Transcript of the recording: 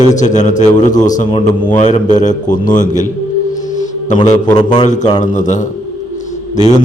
ജനത്തെ ഒരു ദിവസം കൊണ്ട് 3000 പേരെ കൊന്നുവെങ്കിൽ നമ്മൾ പുറപ്പാടിൽ കാണുന്നത് ദൈവം.